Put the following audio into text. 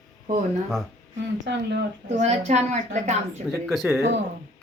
हो ना? हां. चांगलं वाटलं. तुम्हाला छान वाटलं का आमच्याकडे? म्हणजे कसे हो.